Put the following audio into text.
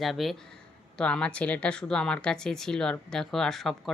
যাবে। তো আমার ছেলেটা শুধু আমার কাছেই ছিল। আর দেখো আর সব।